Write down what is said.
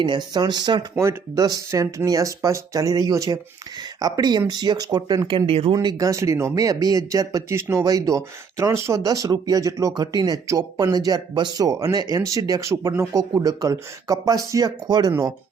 67.10 સેન્ટની આસપાસ ચાલી રહ્યો છે. આપણી MCX cotton candy રૂની ગાંસડીનો મે 2025નો વાયદો 310 રૂપિયા જેટલો ઘટીને 54,200 અને એનસીડેક્સ ઉપરનો કોકુડકલ કપાસિયા ખોળનો.